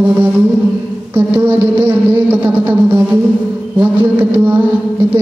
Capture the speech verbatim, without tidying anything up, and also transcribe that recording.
Kotamobagu, Ketua D P R D Kota Kotamobagu, Wakil Ketua D P R.